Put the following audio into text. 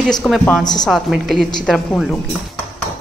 इसको मैं 5 से 7 मिनट के लिए अच्छी तरह भून लूँगी।